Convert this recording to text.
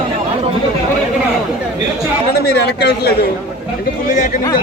మీరు వెనక్కి వెళ్ళట్లేదు, ఇంకా ఫుల్గా ఎక్కడి నుంచి.